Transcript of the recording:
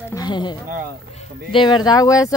De verdad, hueso.